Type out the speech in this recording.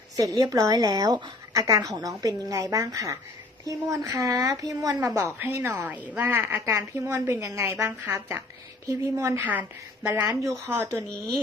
เสร็จเรียบร้อยแล้ว อาการของน้องเป็นยังไงบ้างค่ะ พี่ม่วนคะ พี่ม่วนมาบอกให้หน่อยว่าอาการพี่ม่วนเป็นยังไงบ้างครับ จากที่พี่ม่วนทานบาลานซ์ยูคอตัวนี้